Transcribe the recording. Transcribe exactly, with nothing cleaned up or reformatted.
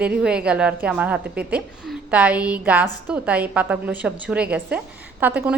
দেরি হয়ে গেল আর কি আমার হাতে পেতে। তাই গাছ তো, তাই পাতাগুলো সব ঝরে গেছে, তাতে কোনো।